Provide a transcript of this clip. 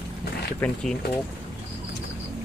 จะเป็น green oak.